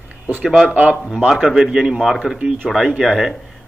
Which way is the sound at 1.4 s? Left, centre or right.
Centre.